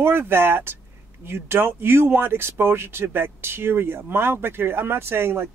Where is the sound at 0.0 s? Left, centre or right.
Right.